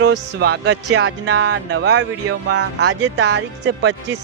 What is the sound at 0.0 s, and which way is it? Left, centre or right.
Speech, right.